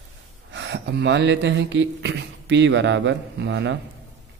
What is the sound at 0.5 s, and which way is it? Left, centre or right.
Speech, right.